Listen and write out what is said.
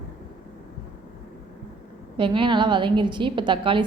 வெங்காயம் நல்லா வதங்கிருச்சு. இப்போ தக்காளி.